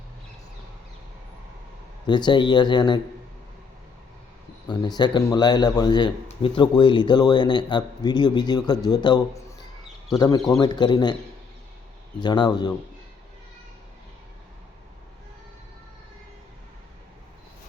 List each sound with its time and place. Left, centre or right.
2.0 s speech: centre
4.7 s speech: centre
12.2 s speech: centre